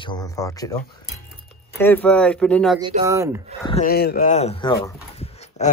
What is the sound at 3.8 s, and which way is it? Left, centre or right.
Speech, left.